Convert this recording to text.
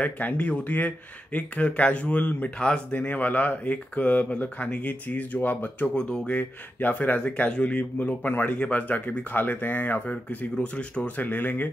Candy होती है एक कैजुअल मिठास देने वाला एक मतलब खाने की चीज़ जो आप बच्चों को दोगे या फिर as a casually लोग पनवाड़ी के पास जाके भी खा लेते हैं या फिर किसी ग्रोसरी स्टोर से ले लेंगे।